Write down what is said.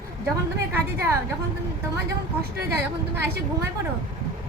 যখন তুমি কাজে যাও, যখন তুমি তোমার যখন কষ্ট হয়ে যায়, যখন তুমি এসে ঘুমায় পড়ো।